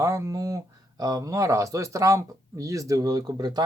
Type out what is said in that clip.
Ну, гаразд, ось Трамп їздив у Велику Британію.